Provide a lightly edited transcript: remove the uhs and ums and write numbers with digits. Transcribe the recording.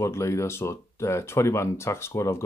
Leader, so 20-man attack squad I've got.